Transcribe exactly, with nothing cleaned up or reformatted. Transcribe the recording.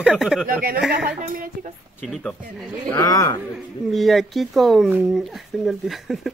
Lo que nunca falta, miren, chicos. Chilito. Ah. Y aquí con... Se me olvidó.